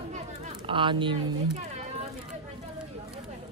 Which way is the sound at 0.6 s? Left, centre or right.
Centre.